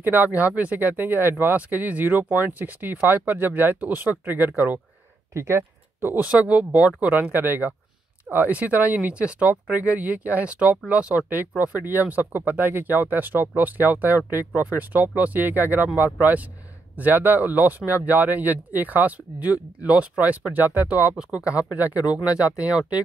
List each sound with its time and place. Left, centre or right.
0.0 s speech: right
5.3 s speech: right
5.6 s a sound: right
6.1 s speech: right
21.2 s speech: centre